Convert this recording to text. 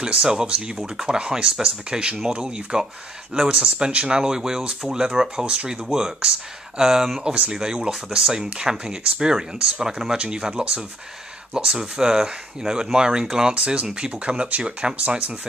Itself, obviously you've ordered quite a high specification model. You've got lowered suspension, alloy wheels, full leather upholstery, the works. Obviously they all offer the same camping experience, but I can imagine you've had lots of admiring glances and people coming up to you at campsites and things.